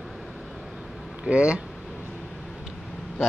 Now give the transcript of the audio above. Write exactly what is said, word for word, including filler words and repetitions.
Oke.